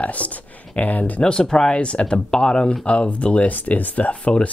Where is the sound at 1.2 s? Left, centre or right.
Centre.